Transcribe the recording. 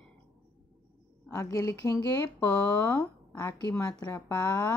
आगे लिखेंगे प, आ की मात्रा पा।